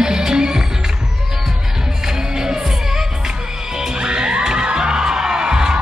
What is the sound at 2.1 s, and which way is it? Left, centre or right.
Music, centre.